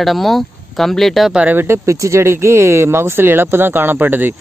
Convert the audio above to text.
இடமும் கம்ப்ளீட்டாக பரவிட்டு பிச்சு செடிக்கு மகசூல் இழப்பு தான் காணப்படுது.